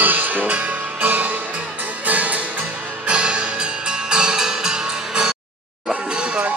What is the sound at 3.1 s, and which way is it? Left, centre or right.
Music, right.